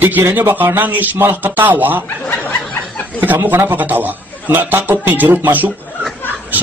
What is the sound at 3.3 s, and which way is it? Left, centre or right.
Speech, right.